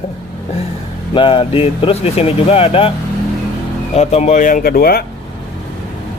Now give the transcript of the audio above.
Nah, terus di sini juga ada tombol yang kedua.